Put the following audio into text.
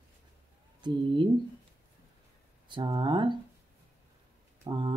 3 4 5।